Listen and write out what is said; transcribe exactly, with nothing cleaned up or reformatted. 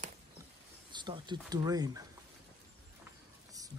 Started to rain. It's